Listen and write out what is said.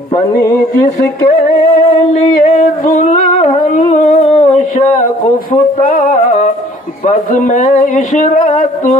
बनी जिसके लिए दुल्हन शगुफ्ता बज़्म इशरत।